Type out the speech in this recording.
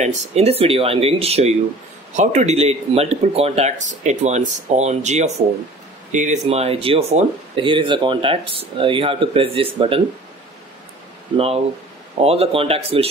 Friends, in this video I am going to show you how to delete multiple contacts at once on JioPhone. Here is my JioPhone. Here is the contacts. You have to press this button. Now all the contacts will